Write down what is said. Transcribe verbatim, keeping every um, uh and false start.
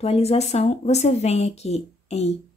Atualização, você vem aqui em